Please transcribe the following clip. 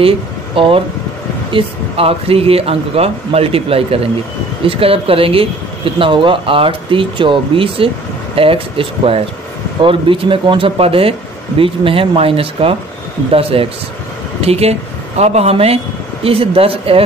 और इस आखिरी के अंक का मल्टीप्लाई करेंगे। इसका जब करेंगे कितना होगा, 8 3 24 एक्स स्क्वायर, और बीच में कौन सा पद है, बीच में है माइनस का 10x। ठीक है, अब हमें इस 10x।